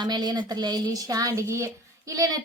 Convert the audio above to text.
ಆಮೇಲೆ ಏನಂತಾರಲ್ಲ ಇಲ್ಲಿ ಶಾಂಡ್ಗಿ, ಇಲ್ಲೇನೈತಿ.